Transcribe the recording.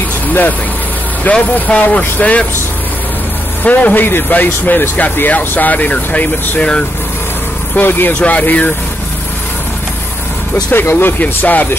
Nothing. Double power steps, full heated basement. It's got the outside entertainment center plug-ins right here. Let's take a look inside the